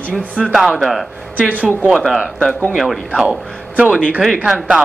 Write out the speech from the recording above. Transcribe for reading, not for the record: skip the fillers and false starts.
经知道的、接触过的工友里头，就你可以看到。